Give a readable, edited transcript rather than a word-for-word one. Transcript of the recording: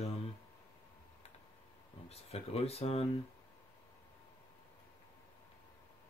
Ein bisschen vergrößern.